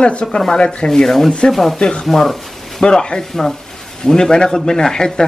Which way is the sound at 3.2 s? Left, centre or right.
Centre.